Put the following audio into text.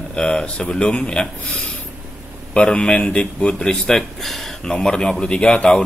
Sebelum ya Permendikbudristek nomor 53 tahun